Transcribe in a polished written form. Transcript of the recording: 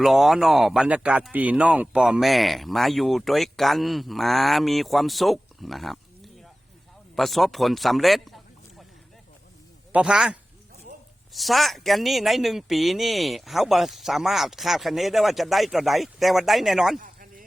หลอเนาะ บรรยากาศปี้น้องป้อแม่มาอยู่ตวยกั๋น มามีความสุขนะครับ ประสบผลสำเร็จ ป้อผา สระแก่นนี้ใน 1 ปี๋นี่ เฮาบ่สามารถคาดคะเนได้ว่าจะได้เต้าใด แต่ว่าได้แน่นอน